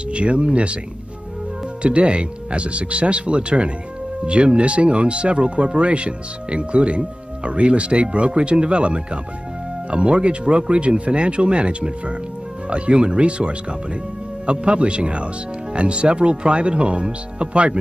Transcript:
Jim Nissing. Today, as a successful attorney, Jim Nissing owns several corporations, including a real estate brokerage and development company, a mortgage brokerage and financial management firm, a human resource company, a publishing house, and several private homes, apartment